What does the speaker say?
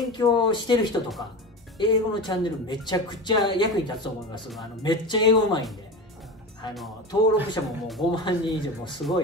勉強してる人とか、英語のチャンネルめちゃくちゃ役に立つと思います。めっちゃ英語うまいんで、登録者ももう5万人以上、もうすごい。